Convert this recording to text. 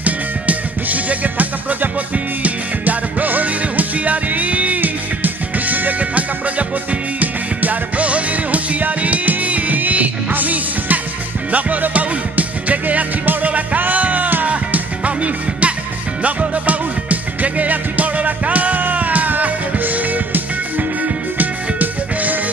কিছু জেগে থাকা প্রজাপতি আর প্রহরীর হুঁশিয়ারি, কিছু জেগে থাকা প্রজাপতি আর প্রহরীর হুঁশিয়ারি। আমি এক নগর বাউল জেগে আছি বড় একা, আমি এক নগর বাউল জেগে আছি বড় একা।